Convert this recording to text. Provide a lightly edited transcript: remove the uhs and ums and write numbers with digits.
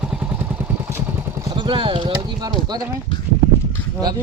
આપણે પેલા રવજી મારો ઓળખો તમે?